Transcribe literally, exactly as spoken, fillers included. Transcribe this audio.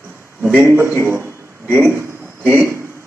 बिंब की ओर, बिंब की।